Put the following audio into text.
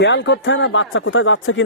খেয়াল করতে হয় না বাচ্চা কোথায় যাচ্ছে কি।